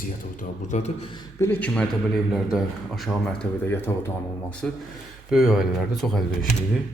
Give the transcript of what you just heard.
Yataq otağı buradadır. Belə iki mərtəbəli evlərdə aşağı mərtəbədə yataq otağının olması böyük ailələrdə çox əlverişlidir.